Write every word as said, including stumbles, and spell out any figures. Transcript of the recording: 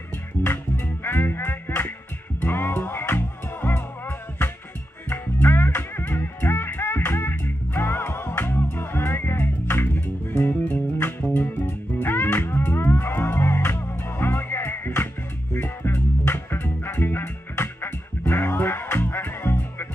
(no speech)